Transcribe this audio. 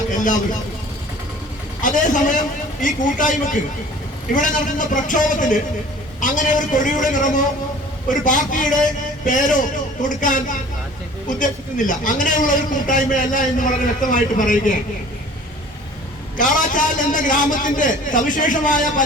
എല്ലാവരും. അതേസമയം ഈ കൂട്ടായ്മക്ക് ഇവിടെ നടത്തുന്ന പ്രക്ഷോഭത്തിന് അങ്ങനെ ഒരു കൊടിയുടെ നിറമോ ഒരു പാർട്ടിയുടെ പേരോ കൊടുക്കാൻ ഉദ്ദേശിക്കുന്നില്ല. അങ്ങനെയുള്ള ഒരു കൂട്ടായ്മയല്ല എന്ന് വളരെ വ്യക്തമായിട്ട് പറയുകയാണ്. കാളാച്ചാൽ എന്ന ഗ്രാമത്തിന്റെ സവിശേഷമായ പല